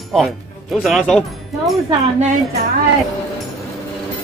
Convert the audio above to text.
哦，早晨阿嫂。早晨，靚仔。